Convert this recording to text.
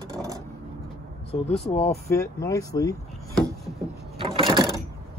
So this will all fit nicely.